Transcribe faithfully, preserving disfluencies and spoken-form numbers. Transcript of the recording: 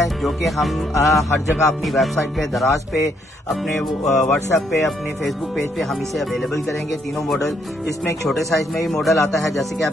जो कि हम आ, हर जगह अपनी वेबसाइट पे, दराज पे, अपने व्हाट्सएप पे, अपने फेसबुक पेज पे हम इसे अवेलेबल करेंगे तीनों मॉडल। इसमें एक छोटे साइज में भी मॉडल आता है, जैसे कि आप।